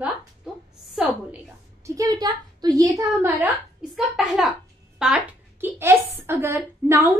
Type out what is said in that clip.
तो स बोलेगा। ठीक है बेटा, तो ये था हमारा इसका पहला पार्ट कि एस अगर नाउन।